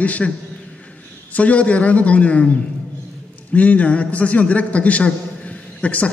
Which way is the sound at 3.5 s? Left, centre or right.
Left.